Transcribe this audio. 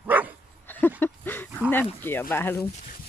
Nem kiabálunk.